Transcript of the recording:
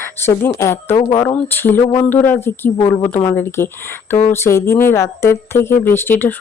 সেদিন এত গরম ছিল বন্ধুরা যে কি বলবো তোমাদেরকে। তো সেই দিনই রাতের থেকে বৃষ্টিটা।